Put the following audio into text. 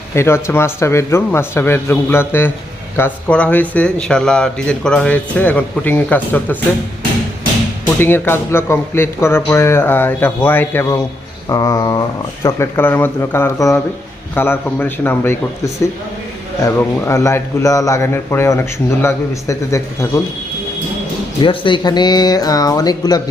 এটা হচ্ছে master bedroom. Master বেডরুমগুলোতে কাজ করা হয়েছে, ইনশাআল্লাহ ডিজাইন করা হয়েছে। এখন পুটিংয়ের কাজ চলতেছে। পুটিংয়ের কাজগুলো কমপ্লিট করার পরে এটা হোয়াইট এবং চকলেট কালারের মাধ্যমে কালার করা হবে। কালার কম্বিনেশন আমরাই করতেছি এবং লাইটগুলো লাগানোর পরে অনেক সুন্দর লাগবে। বিস্তারিত দেখতে থাকুন ভিউয়ার্স। এইখানে অনেকগুলা।